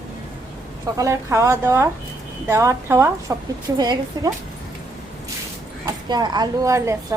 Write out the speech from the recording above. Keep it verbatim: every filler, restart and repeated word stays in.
সকালের খাওয়া দাওয়া দেওয়া খাওয়া সব কিছু হয়ে গেছে গা। আজকে আলু আর লেসরা।